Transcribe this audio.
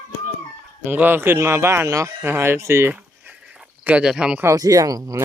ผมก็ขึ้นมาบ้านเนาะนะฮะ FC ก็จะทำข้าวเที่ยง.